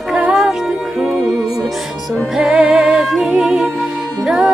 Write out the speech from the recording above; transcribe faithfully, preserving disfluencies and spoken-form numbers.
Każdy król są pewni. Do